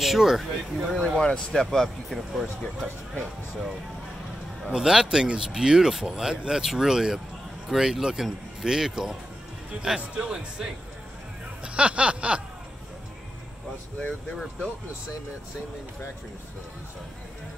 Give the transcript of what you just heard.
Sure. If you really want to step up, you can, of course, get custom paint. So, well, that thing is beautiful. That's really a great looking vehicle. Dude, they're still in sync. Well, they were built in the same manufacturing facility. So.